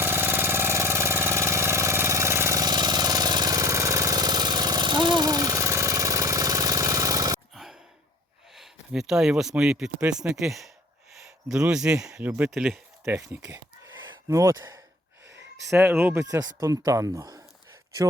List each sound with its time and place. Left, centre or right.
0.0 s engine: right
2.6 s vehicle: right
7.5 s sigh: centre
9.0 s speech: centre
12.2 s speech: right
12.5 s speech: centre
13.1 s speech: right
13.4 s a sound: right
14.5 s speech: right
15.7 s speech: right
16.2 s speech: right